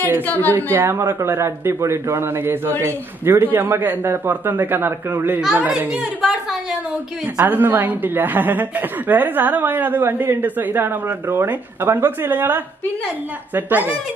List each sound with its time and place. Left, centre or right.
0.5 s a woman's voice: right
5.4 s a woman's voice: centre
7.3 s a woman's voice: right